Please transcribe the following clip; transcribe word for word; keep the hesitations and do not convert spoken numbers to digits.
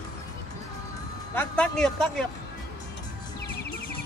Đang tác nghiệp, tác nghiệp.